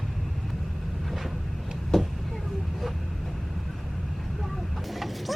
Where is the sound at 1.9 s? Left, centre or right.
Centre.